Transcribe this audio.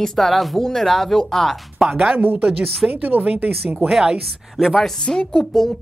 Estará vulnerável a pagar multa de R$ 195, levar 5 pontos.